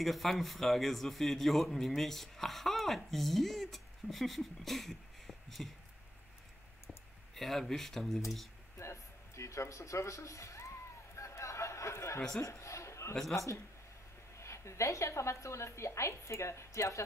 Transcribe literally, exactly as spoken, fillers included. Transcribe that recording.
Fangfrage, so für Idioten wie mich. Haha, yeet. Erwischt haben sie mich. Die Terms and Services? Was ist? Was, was? Welche Information ist die einzige, die auf der